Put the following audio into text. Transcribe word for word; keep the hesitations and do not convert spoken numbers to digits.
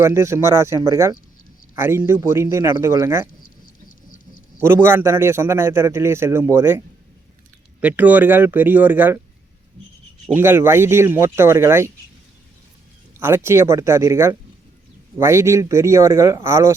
வந்து சிம்மராசி என்பர்கள் அறிந்து புரிந்து நடந்து கொள்ளுங்கள். குருபகான் தன்னுடைய சொந்த நட்சத்திரத்திலே செல்லும்போது பெற்றோர்கள், பெரியோர்கள், உங்கள் வயதில் மூத்தவர்களை அலட்சியப்படுத்தாதீர்கள். வயதில் பெரியவர்கள் ஆலோசனை.